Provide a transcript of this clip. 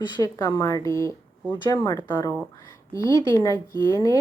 ಅಭಿಷೇಕ ಮಾಡಿ ಪೂಜೆ ಮಾಡ್ತಾರೋ ಈ ದಿನ ಏನೇ.